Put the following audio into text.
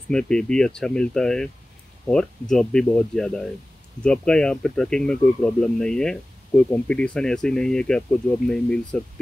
उसमें पे भी अच्छा मिलता है और जॉब भी बहुत ज़्यादा है। जॉब का यहाँ पे ट्रकिंग में कोई प्रॉब्लम नहीं है, कोई कंपटीशन ऐसी नहीं है कि आपको जॉब नहीं मिल सकती।